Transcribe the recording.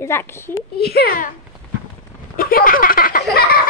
Is that cute? Yeah.